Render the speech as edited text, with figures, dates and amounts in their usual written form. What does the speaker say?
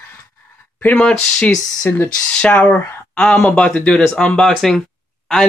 Pretty much she's in the shower. I'm about to do this unboxing. I